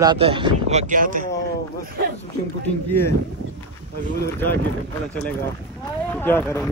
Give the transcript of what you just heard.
आते हैं वाक़यात हैं। बस शूटिंग पुटिंग की है, अभी उधर जाके फिर पता चलेगा कि क्या करेंगे।